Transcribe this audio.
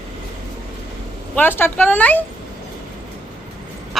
পড়া স্টার্ট করো নাই?